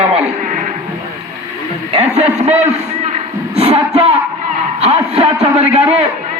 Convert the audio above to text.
రావాలి. ఎస్ఎస్ బోల్స్ సత్య హాస్య చౌదరి గారు.